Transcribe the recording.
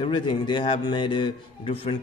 Everything they have made a different.